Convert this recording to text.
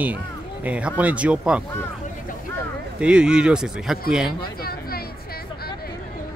箱根ジオパークっていう有料施設100円。